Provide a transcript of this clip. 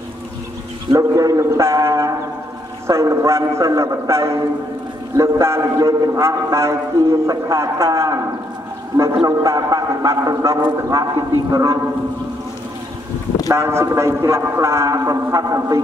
លោកយាយលោកតាសីលវ័នសីលវតី លោកតាលោកយាយទាំងអស់ដែលជាសិក្ខាកាមនៅក្នុងការបដិបត្តិទុដងទាំងអស់ជាទីគោរព ដោយសេចក្តីជ្រះថ្លាបំផុតអំពី